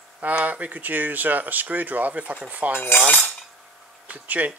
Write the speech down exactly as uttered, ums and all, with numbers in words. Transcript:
Uh, we could use uh, a screwdriver, if I can find one, to, gent